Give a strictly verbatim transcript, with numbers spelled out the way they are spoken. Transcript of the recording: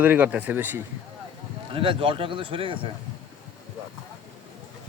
করতেছে বেশি। অনেকটা জলটা কিন্তু সরে গেছে।